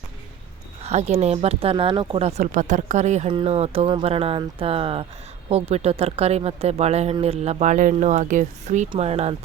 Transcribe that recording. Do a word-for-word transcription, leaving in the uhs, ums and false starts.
ಹಾಗೆಯೇ ಬರ್ತಾ ನಾನು ಕೂಡ ಸ್ವಲ್ಪ ತರಕಾರಿ, ಹಣ್ಣು ತೊಗೊಂಬರೋಣ ಅಂತ ಹೋಗ್ಬಿಟ್ಟು ತರಕಾರಿ ಮತ್ತು ಬಾಳೆಹಣ್ಣು ಇರಲಿಲ್ಲ, ಬಾಳೆಹಣ್ಣು ಹಾಗೆ ಸ್ವೀಟ್ ಮಾಡೋಣ ಅಂತ.